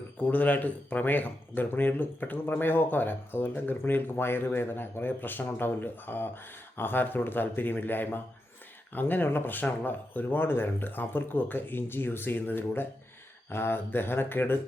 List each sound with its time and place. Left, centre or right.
0.2 s speech: left